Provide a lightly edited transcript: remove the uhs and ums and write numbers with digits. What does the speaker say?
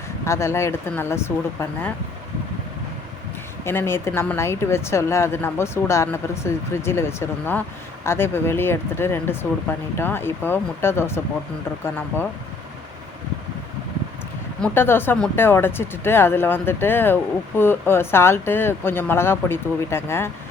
அதெல்லாம் எடுத்து நல்லா சூடு பண்ணேன். ஏன்னா நேற்று நம்ம நைட்டு வச்சோம்ல, அது நம்ம சூடு ஆறின பிறகு ஃப்ரிட்ஜில் வச்சுருந்தோம். அதை இப்போ வெளியே எடுத்துகிட்டு ரெண்டு சூடு பண்ணிட்டோம். இப்போ முட்டை தோசை போட்டுருக்கோம். நம்ம முட்டை தோசை முட்டை உடச்சிட்டுட்டு அதில் வந்துட்டு உப்பு, சால்ட்டு, கொஞ்சம் மிளகா பொடி தூவிட்டாங்க.